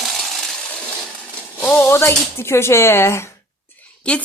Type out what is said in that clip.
O da gitti köşeye. Git.